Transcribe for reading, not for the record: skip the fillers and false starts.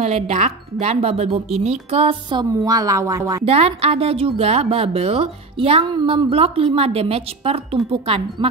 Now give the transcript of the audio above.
Meledak dan bubble bomb ini ke semua lawan. Dan ada juga bubble yang memblok 5 damage per tumpukan.